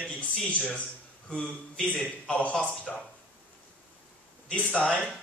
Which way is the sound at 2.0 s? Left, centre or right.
Left.